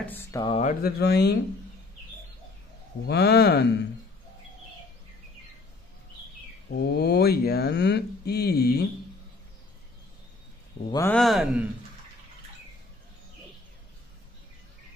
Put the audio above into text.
Start the drawing. 1 O N E 1.